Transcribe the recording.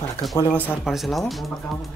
Para acá, ¿cuál le vas a dar? ¿Para ese lado? No, para acá, vamos.